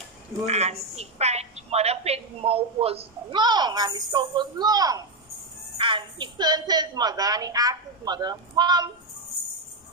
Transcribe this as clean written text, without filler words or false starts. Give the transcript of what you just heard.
Oh, yes. And he found the mother pig's mouth was long and the snout was long. And he turned to his mother and he asked his mother, "Mom,